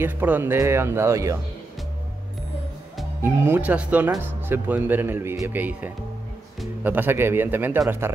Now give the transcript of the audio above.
Es por donde he andado yo. Y muchas zonas se pueden ver en el vídeo que hice. Lo que pasa que evidentemente ahora está